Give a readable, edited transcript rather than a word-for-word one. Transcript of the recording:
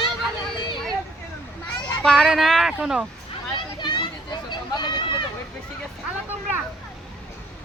পারে না এখনো। তোমরা।